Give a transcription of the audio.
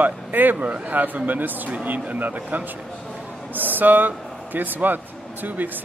I ever have a ministry in another country? So, guess what? 2 weeks